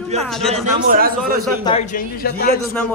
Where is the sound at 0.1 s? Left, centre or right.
Right.